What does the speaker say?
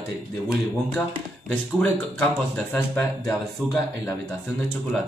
De Willy Wonka descubre campos de césped de azúcar en la habitación de chocolate.